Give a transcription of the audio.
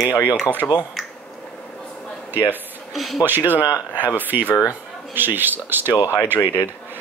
Are you uncomfortable? DF. Well, she does not have a fever. She's still hydrated.